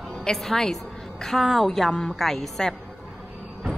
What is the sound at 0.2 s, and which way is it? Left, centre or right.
A woman's voice, centre.